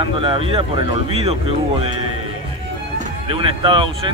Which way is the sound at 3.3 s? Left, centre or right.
Centre.